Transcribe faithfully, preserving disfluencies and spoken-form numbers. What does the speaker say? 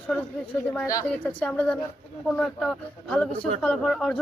সরস্বতী মায়ের থেকে চাচ্ছি আমরা যেন কোনো একটা ভালো কিছু ফলাফল অর্জন।